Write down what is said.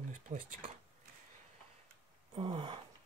Из пластика.